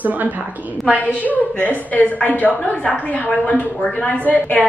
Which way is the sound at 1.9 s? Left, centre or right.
Left.